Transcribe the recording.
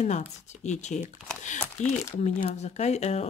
12 ячеек. И у меня в заказе.